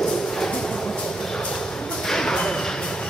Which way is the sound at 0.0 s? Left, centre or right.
Centre.